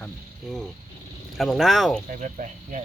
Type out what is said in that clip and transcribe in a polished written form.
ครับบักนาว ไปเบิดไปใหญ่